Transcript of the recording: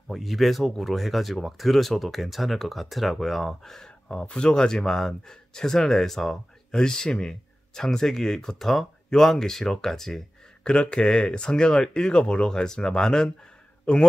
2배속으로 해가지고 막 들으셔도 괜찮을 것 같더라고요. 부족하지만 최선을 다해서 열심히 창세기부터 요한계시록까지 그렇게 성경을 읽어보도록 하겠습니다. 많은 응원.